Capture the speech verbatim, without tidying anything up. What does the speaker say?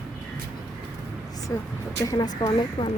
So দেখেন আজকে অনেক মানুষ।